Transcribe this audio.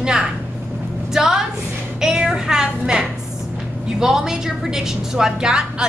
9. Does air have mass? You've all made your predictions, so I've got a